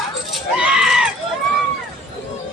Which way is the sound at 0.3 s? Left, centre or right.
Centre.